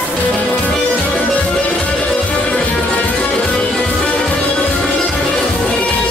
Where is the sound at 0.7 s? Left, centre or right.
Centre.